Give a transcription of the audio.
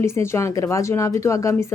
પોલીસને જાણ કરવા જણાવ્યું હતું. આગામી.